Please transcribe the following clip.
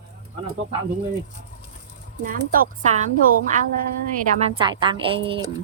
เอาน้ำตกสามถุงเลยนี่ น้ำตกสามถุงเอาเลย เดี๋ยวมันจ่ายตังค์เอง